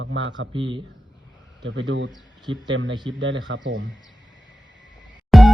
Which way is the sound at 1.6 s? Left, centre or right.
Right.